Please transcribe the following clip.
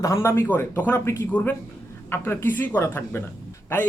ধান্দামি করে, তখন আপনি কি করবেন? আপনার কিছুই করা থাকবে না। তাই।